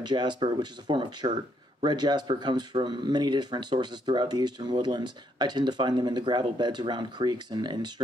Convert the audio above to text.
Jasper, which is a form of chert. Red jasper comes from many different sources throughout the eastern woodlands. I tend to find them in the gravel beds around creeks and streams.